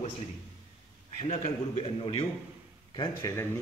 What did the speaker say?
سلبي. حنا كنقولوا بانه اليوم كانت فعلا.